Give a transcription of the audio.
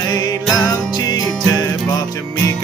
แล้วที่เธอบอกจะมี